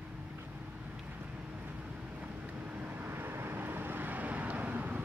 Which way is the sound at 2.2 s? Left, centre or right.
Right.